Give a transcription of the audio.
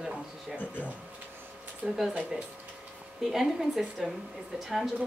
I wanted to share with you all. So it goes like this. The endocrine system is the tangible